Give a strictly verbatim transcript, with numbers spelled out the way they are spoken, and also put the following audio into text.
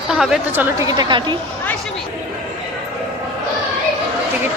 হবে। তো চলো টিকিটটা কাটি। টিকিট।